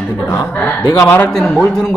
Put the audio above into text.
됩니다. 내가 말할 때는 뭘 주는